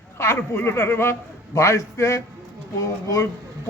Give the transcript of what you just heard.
আর বললো না রে মা, ভাইস্তে।